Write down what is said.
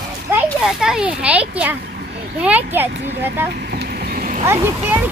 भाई ये बताओ ये है क्या, ये है क्या चीज बताओ। और ये पेड़।